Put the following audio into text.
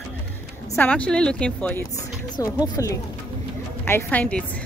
So I'm actually looking for it. So hopefully I find it.